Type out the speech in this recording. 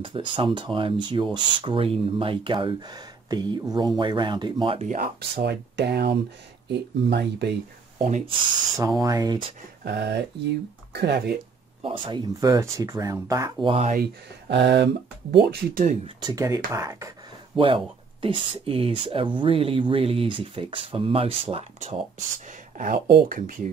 That sometimes your screen may go the wrong way round. It might be upside down, it may be on its side. You could have it, like I say, inverted round that way. What do you do to get it back? Well, this is a really, really easy fix for most laptops or computers.